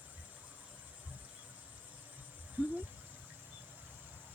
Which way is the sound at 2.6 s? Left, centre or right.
Right.